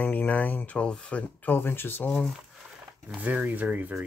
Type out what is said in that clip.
12 inches long. Very, very, very